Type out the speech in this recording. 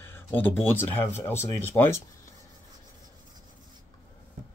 All the boards that have LCD displays.